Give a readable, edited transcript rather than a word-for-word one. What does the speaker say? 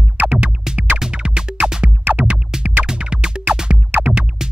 (no speech)